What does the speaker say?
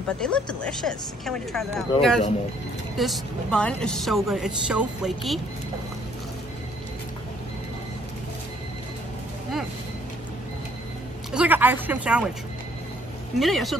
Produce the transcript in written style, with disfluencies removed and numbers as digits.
But they look delicious. I can't wait to try them out. Guys, this bun is so good. It's so flaky. It's like an ice cream sandwich. Mira, eso.